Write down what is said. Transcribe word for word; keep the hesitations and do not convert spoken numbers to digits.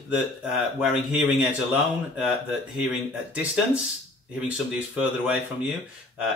That uh, wearing hearing aids alone, uh, that hearing at distance, hearing somebody who's further away from you, uh,